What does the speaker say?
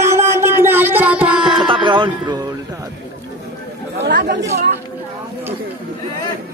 कितना अच्छा था। ग्राउंड।